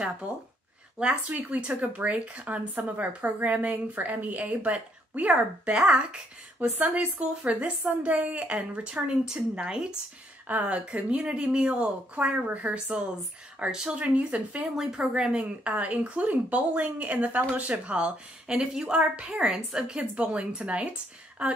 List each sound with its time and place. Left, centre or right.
0.9 s speech: centre
1.5 s speech: right
5.8 s speech: centre
8.8 s speech: centre
10.5 s speech: right
13.6 s speech: centre
14.8 s speech: centre
18.9 s speech: right
19.3 s speech: centre